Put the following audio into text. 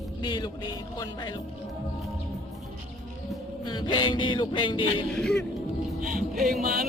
ดีลูกดี คนไปลูก เพลงดีลูกเพลงดี เพลงมา